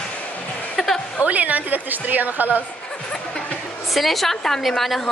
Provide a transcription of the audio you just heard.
قولي انه انت بدك تشتريهم وخلاص. سيلين شو عم تعملي معنا؟